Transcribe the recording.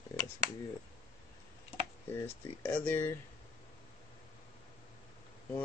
Yes, it did. Here's the other one.